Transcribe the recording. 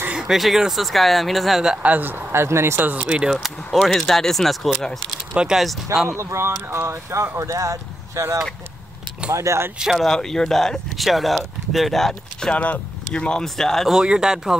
Make sure you go to subscribe him. He doesn't have as many subs as we do, or his dad isn't as cool as ours. But guys, shout out LeBron, shout out our dad, shout out my dad, shout out your dad, shout out their dad, shout out your mom's dad. Well, your dad probably.